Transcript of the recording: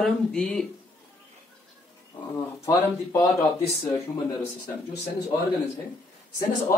Form the part of this human nervous system. जो sense organs है, sense.